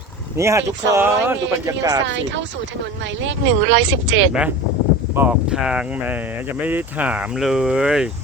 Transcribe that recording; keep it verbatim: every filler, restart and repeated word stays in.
นี่ฮะทุกคนดูบรรยากาศสิ เลี้ยวซ้ายเข้าสู่ถนนหมายเลข หนึ่งร้อยสิบเจ็ด เห็นไหมบอกทางแหมยังไม่ได้ถามเลย